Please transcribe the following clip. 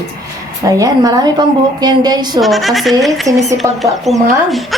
Ayan, marami pang buhok yan guys. So, kasi sinisipag pa ako mag.